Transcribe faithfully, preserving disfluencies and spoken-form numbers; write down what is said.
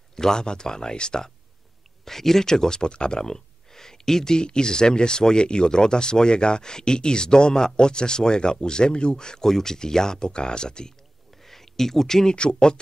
Glava dvanaesta. I reče Gospod Abramu: Idi iz zemlje svoje i od roda svojega i iz doma oca svojega u zemlju koju ću ti ja pokazati. I učinit ću od